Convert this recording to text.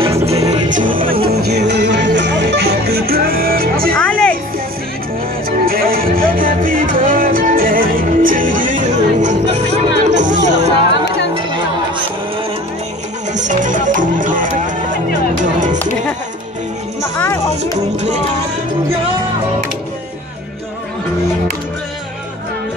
Alex!